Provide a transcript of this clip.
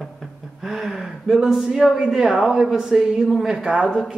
Melancia, o ideal é você ir no mercado que